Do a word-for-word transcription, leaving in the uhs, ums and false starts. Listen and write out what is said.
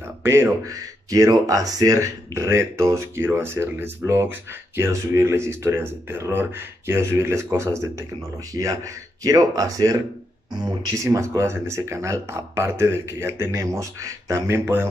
Pero quiero hacer retos, quiero hacerles vlogs, quiero subirles historias de terror, quiero subirles cosas de tecnología, quiero hacer muchísimas cosas en ese canal aparte del que ya tenemos. También podemos